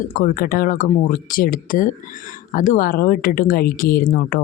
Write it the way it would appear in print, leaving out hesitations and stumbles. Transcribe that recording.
കൊഴുക്കട്ടകളൊക്കെ മുറിച്ചെടുത്ത് അത് വറവിട്ടിട്ടും കഴിക്കുകയായിരുന്നു കേട്ടോ.